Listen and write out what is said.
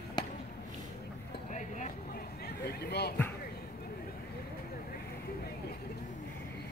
Pick him up.